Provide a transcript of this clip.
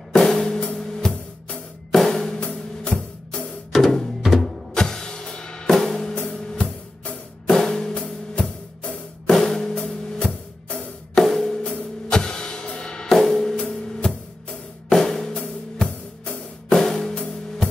(no speech)